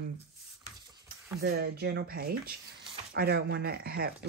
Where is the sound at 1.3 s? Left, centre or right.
Right.